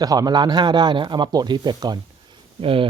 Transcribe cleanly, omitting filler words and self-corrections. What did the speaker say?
จะถอนมา1.5 ล้านได้นะ เอามาโปะ TFEX ก่อน เออ